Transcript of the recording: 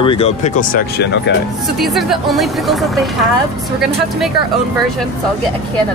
Here we go, pickle section, okay. So these are the only pickles that they have, so we're going to have to make our own version, so I'll get a can of